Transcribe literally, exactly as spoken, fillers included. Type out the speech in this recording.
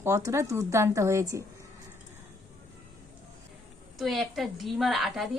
কতটা দুর্দান্ত হয়েছে। তো একটা ডিম আর আটা দিয়ে।